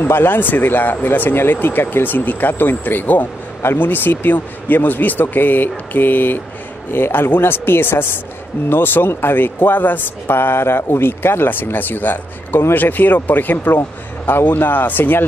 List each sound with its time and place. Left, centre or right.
0.0 s a man's voice: left